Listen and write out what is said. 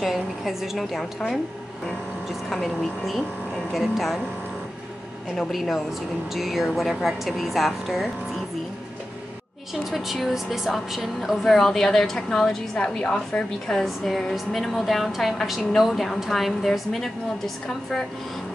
Because there's no downtime. You just come in weekly and get it done, and nobody knows. You can do your whatever activities after. It's easy. Patients would choose this option over all the other technologies that we offer because there's minimal downtime, actually no downtime, there's minimal discomfort.